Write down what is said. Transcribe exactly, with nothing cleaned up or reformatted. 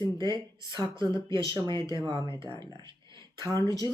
Saklanıp yaşamaya devam ederler. Tanrıcılık.